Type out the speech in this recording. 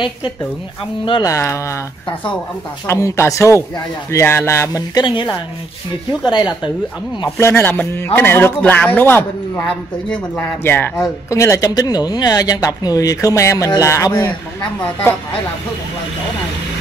Cái tượng ông đó là Tà Xô, ông Tà Xô. Ông Tà Xô. Dạ, dạ. Và là mình cái đó nghĩa là người trước ở đây là tự ổng mọc lên hay là mình cái này được làm đúng không? Mình làm tự nhiên mình làm. Dạ. Ừ. Có nghĩa là trong tín ngưỡng dân tộc người Khmer mình là ông một năm mà ta phải làm phước một lần chỗ này.